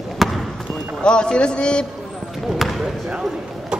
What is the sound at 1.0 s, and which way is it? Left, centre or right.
Speech, left.